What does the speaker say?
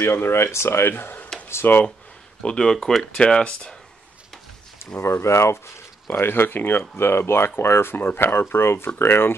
Be on the right side. So we'll do a quick test of our valve by hooking up the black wire from our power probe for ground.